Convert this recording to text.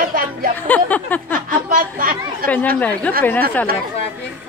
สั่นอย่าพูด เป็นจังไดคือเป็นจังซั่นล่ะ